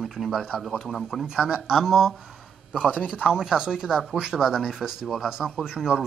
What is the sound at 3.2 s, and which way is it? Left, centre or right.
Speech, centre.